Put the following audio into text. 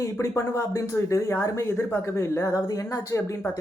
இப்படி பண்ணுவா அப்படின்னு சொல்லிட்டு யாருமே எதிர்பார்க்கவே இல்லை. அதாவது என்னாச்சு அப்படின்னு.